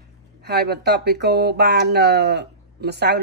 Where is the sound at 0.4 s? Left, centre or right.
Right.